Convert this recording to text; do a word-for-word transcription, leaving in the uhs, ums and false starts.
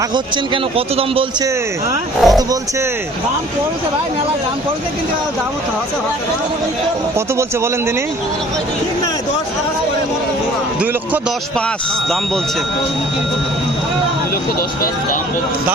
রাগ হচ্ছেন কেন? কত দাম বলছে? কত বলছে? দাম পড়েছে ভাই, মেলা দাম পড়েছে, কিন্তু দামও তো হচ্ছে। কত বলছে বলেন দিনি? ঠিক নাই, দশ পাঁচ করে। দুই লক্ষ দশ পাঁচ দাম বলছে। দুই লক্ষ দশ পাঁচ দাম বলছে।